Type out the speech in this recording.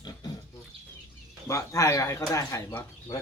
บ่ถ่ายให้เขาได้ให้บ่